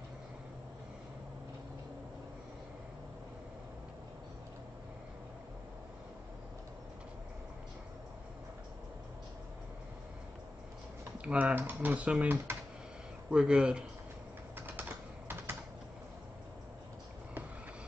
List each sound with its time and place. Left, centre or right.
11.1 s speech: centre
14.8 s typing: right